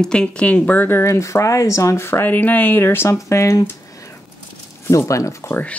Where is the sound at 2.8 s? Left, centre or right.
Left.